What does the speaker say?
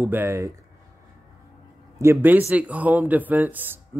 Bag. Your basic home defense.